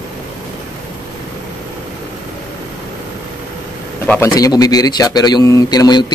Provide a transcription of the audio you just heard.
Napapansin nyo, bumibirit siya, pero yung tinan mo yung